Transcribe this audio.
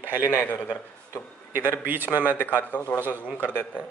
फैले ना इधर उधर। तो इधर बीच में मैं दिखा देता हूँ, थोड़ा सा जूम कर देते हैं।